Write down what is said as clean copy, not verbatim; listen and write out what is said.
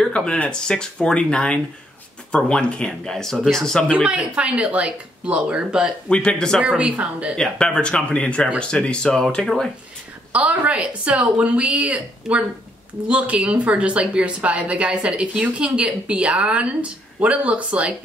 Coming in at $6.49 for one can, guys. So this is something you might find it like lower, but we picked this up from we found it. Yeah, Beverage Company in Traverse City. So take it away. All right. So when we were looking for just like beers to buy, the guy said if you can get beyond what it looks like,